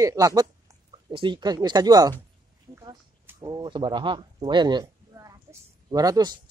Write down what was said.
Lakbet geus kajual. Oh, sabaraha? Lumayan ya. 200. 200.